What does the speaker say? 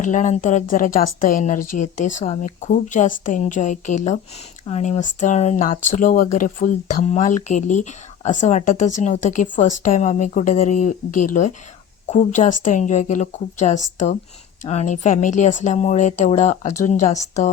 भरल्यानंतरच जरा जास्त एनर्जी येते. सो आम्ही खूप जास्त एन्जॉय केलं आणि मस्त नाचलो वगैरे, फुल धमाल केली. असं वाटतच नव्हतं की फर्स्ट टाईम आम्ही कुठेतरी गेलो आहे. खूप जास्त एन्जॉय केलं, खूप जास्त. आणि फॅमिली असल्यामुळे तेवढं अजून जास्त.